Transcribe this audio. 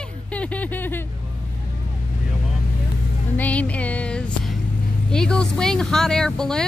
The name is Eagle's Wing Hot Air Balloon.